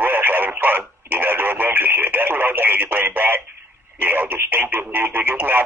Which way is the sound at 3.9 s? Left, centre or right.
Right.